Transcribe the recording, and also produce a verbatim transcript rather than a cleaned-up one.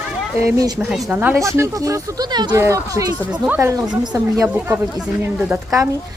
Y, Mieliśmy chęć na naleśniki, gdzie kupicie sobie z nutellą, z musem jabłkowym i z innymi dodatkami.